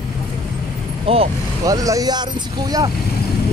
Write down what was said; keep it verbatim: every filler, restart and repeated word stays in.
Oh, wala rin si Kuya.